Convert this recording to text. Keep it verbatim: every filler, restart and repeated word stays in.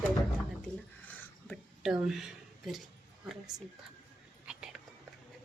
ಗೊತ್ತಾಗತ್ತಿಲ್ಲ. But ಬರ್ರಿ, ಹೊರಗೆ ಸ್ವಲ್ಪ ಅಡ್ಡಾಡ್ಕೊಂಡು.